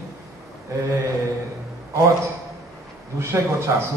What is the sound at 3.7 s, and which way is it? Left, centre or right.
Speech, right.